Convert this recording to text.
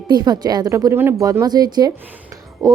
দেখতেই পাচ্ছ এতটা পরিমাণে বদমাশ হয়েছে ও।